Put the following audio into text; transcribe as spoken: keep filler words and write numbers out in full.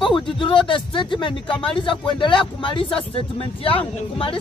Withdraw the statement, nikamaliza kuendelea kumaliza statement yangu kumaliza.